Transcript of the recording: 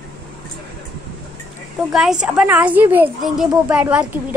तो गाइस अपन आज ही भेज देंगे वो बेडवार की वीडियो।